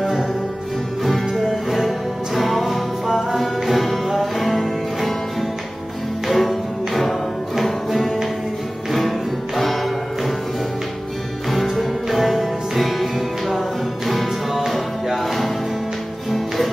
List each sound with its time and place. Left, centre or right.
1.1 s music: centre
6.2 s music: centre
11.7 s music: centre